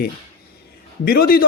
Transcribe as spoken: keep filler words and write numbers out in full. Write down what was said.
বিরোধী।